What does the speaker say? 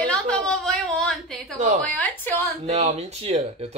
Ele não tomou banho ontem, tomou banho anteontem. Não, mentira. Eu